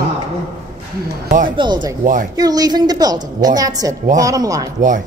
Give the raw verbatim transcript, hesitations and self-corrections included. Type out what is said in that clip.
Why? The building. Why? You're leaving the building. Why? And that's it. Why? Bottom line. Why?